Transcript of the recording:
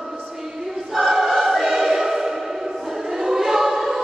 Filius.